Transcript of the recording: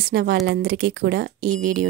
వాళ్ళందరికీ కూడా ఈ వీడియో.